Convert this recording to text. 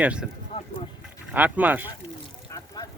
আসছেন? 8 মাস।